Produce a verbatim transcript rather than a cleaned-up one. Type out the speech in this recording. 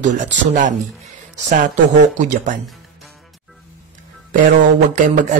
At tsunami sa Tohoku, Japan. Pero huwag kayong mag-alala.